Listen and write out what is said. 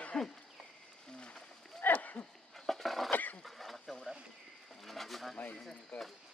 ដាក់ចូលដែរ។ វាថ្មីហ្នឹងកើត។